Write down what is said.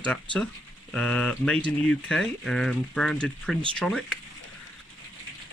Adapter, made in the UK and branded Prinztronic.